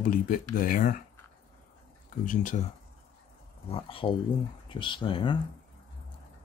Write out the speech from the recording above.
Wobbly bit there goes into that hole just there.